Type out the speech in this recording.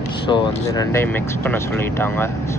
So வந்து ரெண்டையும் mix பண்ண சொல்லிட்டாங்க.